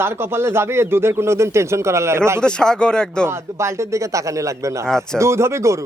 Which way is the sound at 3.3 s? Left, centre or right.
Right.